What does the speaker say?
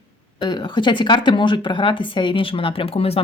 Хоча ці карти можуть програтися і в іншому напрямку. Ми з вами.